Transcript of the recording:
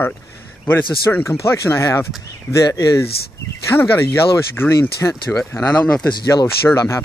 But it's a certain complexion I have that is kind of got a yellowish green tint to it. And I don't know if this yellow shirt I'm happy.